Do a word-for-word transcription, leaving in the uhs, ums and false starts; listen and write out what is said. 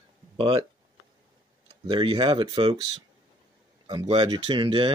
But there you have it, folks. I'm glad you tuned in.